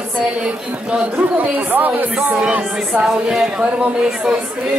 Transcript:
Celje ekipno drugo mesto in Sever Zasavje prvo mesto. Iskreno.